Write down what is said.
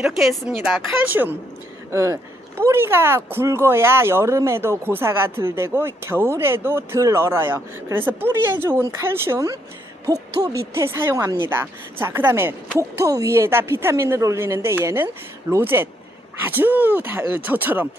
이렇게 했습니다. 칼슘. 뿌리가 굵어야 여름에도 고사가 덜 되고 겨울에도 덜 얼어요. 그래서 뿌리에 좋은 칼슘 복토 밑에 사용합니다. 자, 그 다음에 복토 위에다 비타민을 올리는데 얘는 로젯. 아주 다, 저처럼.